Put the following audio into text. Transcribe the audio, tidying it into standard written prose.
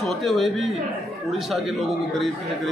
होते हुए भी उड़ीसा के लोगों को गरीब।